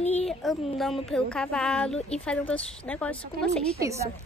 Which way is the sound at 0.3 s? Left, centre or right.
Centre.